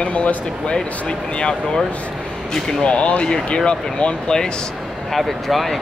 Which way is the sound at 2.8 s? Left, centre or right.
Left.